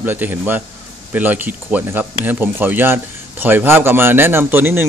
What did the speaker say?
เราจะเห็นว่าเป็นรอยขีดข่วนนะครับงั้นผมขออนุญาตถอยภาพกลับมาแนะนำตัวนิดนึง